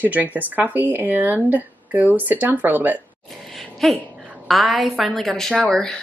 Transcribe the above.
To drink this coffee and go sit down for a little bit. Hey, I finally got a shower.